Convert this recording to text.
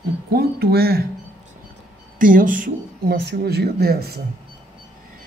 O quanto é tenso uma cirurgia dessa.